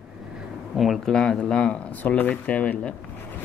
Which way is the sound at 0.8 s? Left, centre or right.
Centre.